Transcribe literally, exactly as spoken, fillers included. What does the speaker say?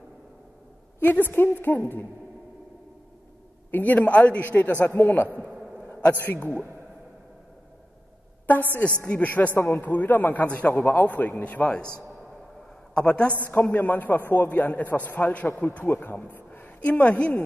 Jedes Kind kennt ihn. In jedem Aldi steht er seit Monaten als Figur. Das ist, liebe Schwestern und Brüder, man kann sich darüber aufregen, ich weiß. Aber das kommt mir manchmal vor wie ein etwas falscher Kulturkampf. Immerhin.